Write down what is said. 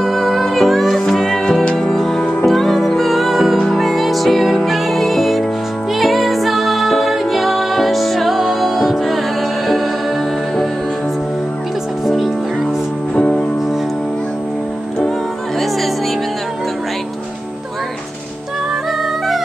You do, all the movement you need is on your shoulders. Beatles had funny lyrics. This isn't even the right words.